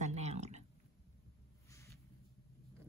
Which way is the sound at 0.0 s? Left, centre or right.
Right.